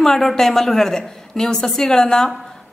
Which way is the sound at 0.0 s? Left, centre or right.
Centre.